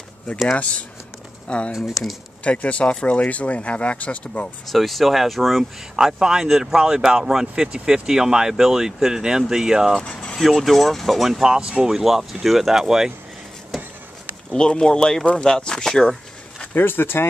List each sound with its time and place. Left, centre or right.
0.6 s speech: left
1.7 s speech: centre
2.4 s speech: left
4.6 s speech: centre
11.9 s speech: centre
14.5 s speech: centre
16.7 s speech: left